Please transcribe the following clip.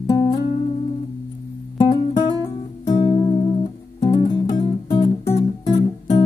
(no speech)